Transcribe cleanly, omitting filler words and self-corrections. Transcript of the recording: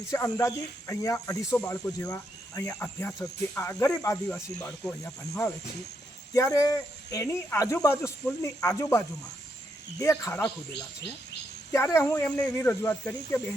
છે. અંદાજે અહીંયા 250 બાળકો જેવા અહીંયા અભ્યાસ અર્થે આ ગરીબ આદિવાસી બાળકો અહીંયા ભણવા આવે છે. ત્યારે એની આજુબાજુ, સ્કૂલની આજુબાજુમાં બે ખાડા ખોદેલા છે. ત્યારે હું એમને એવી રજૂઆત કરી કે બેન.